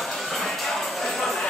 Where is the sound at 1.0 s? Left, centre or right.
Centre.